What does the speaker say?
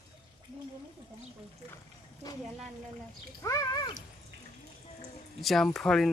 જામફળી.